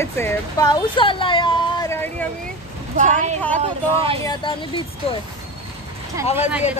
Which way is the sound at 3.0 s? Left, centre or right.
Right.